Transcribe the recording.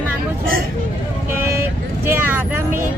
માંગુ છું કે જે આગામી